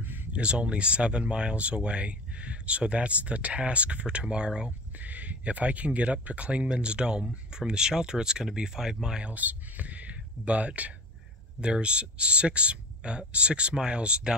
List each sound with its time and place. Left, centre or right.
0.0 s a sound: right
0.3 s speech: right
4.9 s speech: right; by 9.3 s centre
9.3 s speech: right